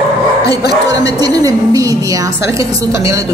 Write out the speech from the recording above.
Ay, pastora, me tienen envidia. ¿Sabes que Jesús también le